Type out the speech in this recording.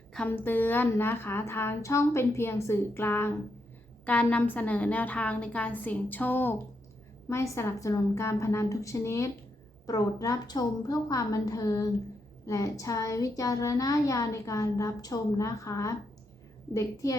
คำเตือนนะคะ ทางช่องเป็นเพียงสื่อกลาง การนำเสนอแนวทางในการเสี่ยงโชค ไม่สนับสนุนการพนันทุกชนิด โปรดรับชมเพื่อความบันเทิง และใช้วิจารณญาณในการรับชมนะคะ เด็กที่